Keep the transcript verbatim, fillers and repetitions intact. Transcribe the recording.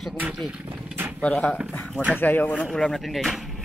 Sa kumiti para makasayaw ko ng ulam natin, guys.